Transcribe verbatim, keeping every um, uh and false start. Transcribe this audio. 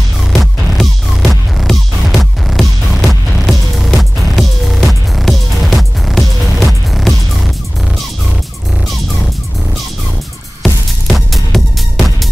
(no speech)